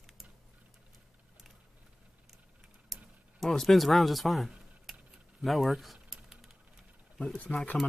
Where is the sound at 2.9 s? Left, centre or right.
Centre.